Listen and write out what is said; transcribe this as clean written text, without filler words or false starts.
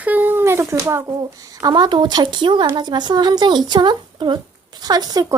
큼에도 불구하고 아마도 잘 기억은 안 나지만 21장에 2,000원으로 샀을 거예요.